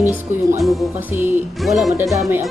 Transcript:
Miss ko yung ano ko kasi wala, madadamay ako.